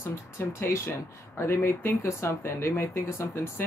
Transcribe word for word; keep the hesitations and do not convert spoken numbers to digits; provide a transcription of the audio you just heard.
some temptation, or they may think of something. They may think of something